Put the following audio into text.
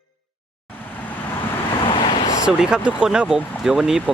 สวัสดีครับทุกคนนะครับผม เดี๋ยววันนี้ผม